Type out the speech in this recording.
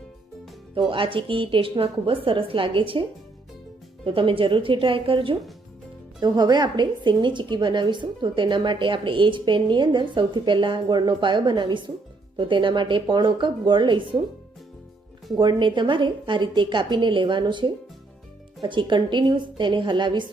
તો આ ચીકી ટેસ્ટમાં ખૂબ જ સરસ લાગે છે, તો તમે જરૂરથી ટ્રાય કરજો. તો હવે આપણે સિંગની ચીકી બનાવીશું. તો તેના માટે આપણે એ જ પેનની અંદર સૌથી પહેલાં ગોળનો પાયો બનાવીશું. તો તેના માટે 0.75 કપ ગોળ લઈશું. ગોળને તમારે આ રીતે કાપીને લેવાનો છે. પછી કન્ટિન્યુઅસ તેને હલાવીશું.